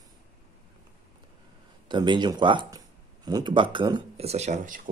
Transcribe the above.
Também de 1/4. Muito bacana essa chave articulada.